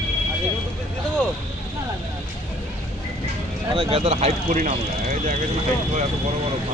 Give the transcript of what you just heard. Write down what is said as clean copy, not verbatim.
আরে gather height করি না আমরা, এই যে একজন হাইট করে এত বড় বড়।